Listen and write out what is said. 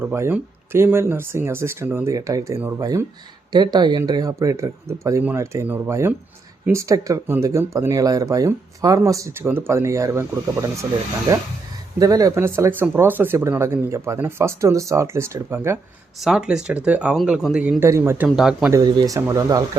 ரூபாயும், female nursing assistant வந்து 8500 ரூபாயும், டேட்டா என்ட்ரி ஆப்ரேட்டருக்கு வந்து 13,500 ரூபாயும், இன்ஸ்ட்ரக்டர் வந்து 17,000 ரூபாயும், ஃபார்மாசிஸ்ட்டுக்கு வந்து 15,000 ரூபாயும் கொடுக்கப்படணும்னு சொல்லியிருக்காங்க. இந்த வேலை எப்படின்னா செலெக்ஷன் ப்ராசஸ் எப்படி நடக்குன்னு நீங்கள் பார்த்தீங்கன்னா, ஃபஸ்ட்டு வந்து ஷார்ட் லிஸ்ட் எடுப்பாங்க. ஷார்ட் லிஸ்ட் எடுத்து அவங்களுக்கு வந்து இன்டர்வியூ மற்றும் டாக்குமெண்ட் வெரிஃபிகேஷன் மூலம் வந்து ஆட்கள்.